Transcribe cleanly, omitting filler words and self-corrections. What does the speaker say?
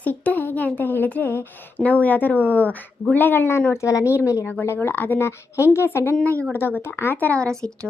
ಸಿಟ್ಟು ಹೇಗೆ ಅಂತ ಹೇಳಿದರೆ, ನಾವು ಯಾವ್ದಾದ್ರು ಗುಳ್ಳೆಗಳನ್ನ ನೋಡ್ತೀವಲ್ಲ, ನೀರು ಮೇಲಿರೋ ಗುಳ್ಳೆಗಳು, ಅದನ್ನು ಹೇಗೆ ಸಡನ್ನಾಗಿ ಹೊಡೆದೋಗುತ್ತೆ, ಆ ಥರ ಅವರ ಸಿಟ್ಟು.